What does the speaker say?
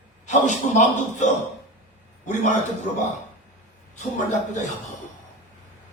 하고 싶은 마음도 없어. 우리 마누라한테 물어봐. 손만 잡고자 여보.